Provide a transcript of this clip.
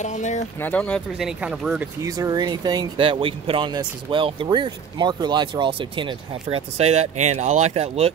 On there, and I don't know if there's any kind of rear diffuser or anything that we can put on this as well. The rear marker lights are also tinted. I forgot to say that, and I like that look.